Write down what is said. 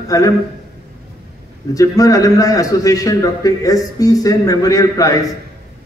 The JIPMER Alumni Association Dr. S.P. Sen Memorial Prize.